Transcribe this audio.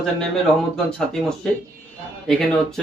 নেমে রহমতগঞ্জ ছাতি মসজিদ, এখানে হচ্ছে।